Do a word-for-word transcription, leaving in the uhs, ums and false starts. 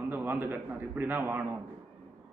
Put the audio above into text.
வந்து வாழ்ந்து காட்டினார். இப்படி தான் வாழணும் அப்படின்னு.